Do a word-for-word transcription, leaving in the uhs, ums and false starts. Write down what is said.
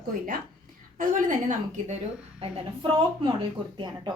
ഇല്ല. അതുപോലെ തന്നെ നമുക്കിതൊരു എന്താണ് ഫ്രോക്ക് മോഡൽ കുർത്തിയാണ് കേട്ടോ.